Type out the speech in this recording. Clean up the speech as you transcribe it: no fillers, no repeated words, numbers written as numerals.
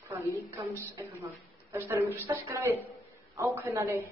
Hvað líkams, eitthvað svona. Þú veist, þær eru miklu sterkari en við, ákveðnari.